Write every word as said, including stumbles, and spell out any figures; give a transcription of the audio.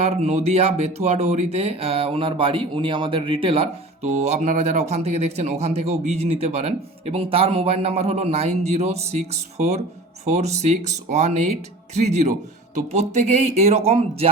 নদিয়া বেথুয়াডহরিতে ওনার বাড়ি, উনি আমাদের রিটেলার। তো আপনারা যারা ওখান থেকে দেখছেন, ওখান থেকেও বীজ নিতে পারেন। এবং তার মোবাইল নাম্বার হলো nine zero six four four six one eight three zero. তো প্রত্যেকেই এরকম।